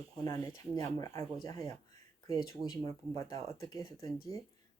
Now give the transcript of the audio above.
고난에 참여함을 알고자 하여 그의 죽으심을 본받아 어떻게 해서든지.